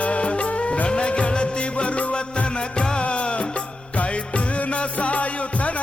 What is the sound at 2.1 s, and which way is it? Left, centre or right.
Music, left.